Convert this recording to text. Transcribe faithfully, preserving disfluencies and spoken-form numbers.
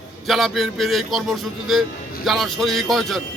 জেলা বিএনপির এই কর্মসূচিতে যারা শরীক হয়েছেন।